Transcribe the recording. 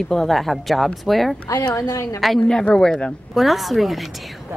People that have jobs wear. I know, and then I never wear them. What else are we going to do?